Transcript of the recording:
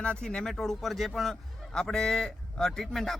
એનાથી નેમેટોડ ઉપર જે પણ આપણે ટ્રીટમેન્ટ.